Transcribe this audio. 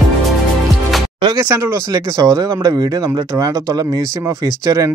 Hello guys, വ്ലോഗ്സിലേക്ക് സ്വാഗതം. നമ്മുടെ video നമ്മൾ ട്രിവാൻഡ്രത്തുള്ള museum of history and